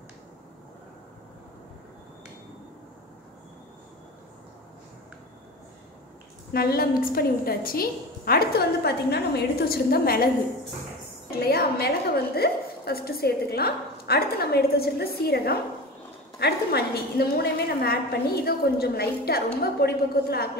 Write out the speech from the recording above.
நல்லா மிக்ஸ் பண்ணி விட்டாச்சு. அடுத்து வந்து பார்த்திங்கன்னா நம்ம எடுத்து வச்சுருந்த மிளகு இல்லையா, மிளகை வந்து ஃபஸ்ட்டு சேர்த்துக்கலாம். அடுத்து நம்ம எடுத்து வச்சுருந்த சீரகம், அடுத்து மல்லி, இந்த மூணையுமே நம்ம ஆட் பண்ணி இதை கொஞ்சம் லைட்டாக ரொம்ப பொடி பக்குவத்தில் ஆக்கல.